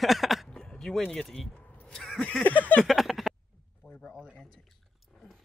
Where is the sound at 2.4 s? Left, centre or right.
Left.